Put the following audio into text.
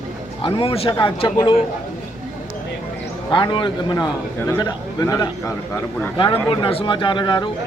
అనువంశక అర్చకులు మన వెంకట కారంపూడి నరసింహాచార్య గారు.